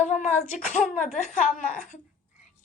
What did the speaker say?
Kafam azıcık olmadı ama.